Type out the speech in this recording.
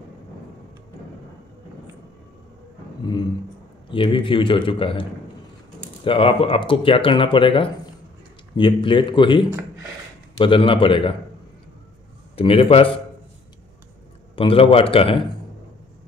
ये भी फ्यूज हो चुका है। तो आपको क्या करना पड़ेगा, ये प्लेट को ही बदलना पड़ेगा। तो मेरे पास 15 वाट का है।